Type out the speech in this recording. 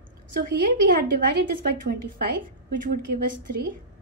So here we had divided this by 25, which would give us 3.